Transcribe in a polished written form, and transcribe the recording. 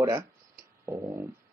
O.